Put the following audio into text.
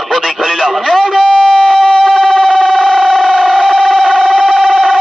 ଖେଳିଲା।